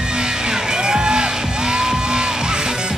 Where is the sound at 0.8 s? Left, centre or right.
Right.